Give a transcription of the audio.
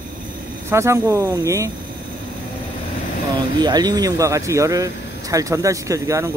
430이 이 알루미늄과 같이 열을 잘 전달시켜 주게 하는.